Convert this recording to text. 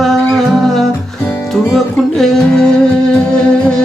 ตัวคุณเอง